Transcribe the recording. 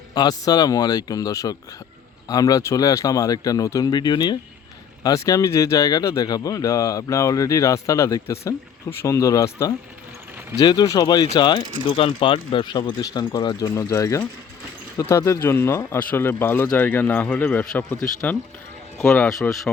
আসসালামু আলাইকুম দর্শক, আমরা চলে আসলাম আরেকটা নতুন ভিডিও নিয়ে। আজকে আমি যে জায়গাটা দেখাবো, এটা আপনারা অলরেডি রাস্তাটা দেখতেছেন, খুব সুন্দর রাস্তা। যেহেতু সবাই চায় দোকানপাট ব্যবসা প্রতিষ্ঠান করার জন্য জায়গা, তো তাদের জন্য আসলে ভালো জায়গা না হলে ব্যবসা প্রতিষ্ঠান করা আসলে।